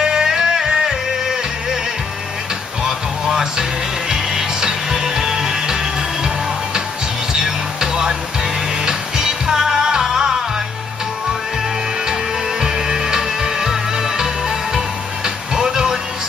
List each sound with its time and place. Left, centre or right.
0.0 s music: right
3.3 s music: right
7.3 s music: right
12.1 s music: right